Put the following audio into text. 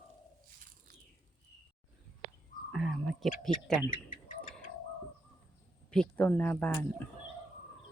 มาเก็บพริกกัน พริกต้นหน้าบ้าน